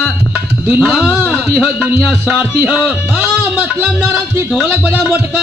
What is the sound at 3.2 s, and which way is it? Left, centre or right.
Music, centre.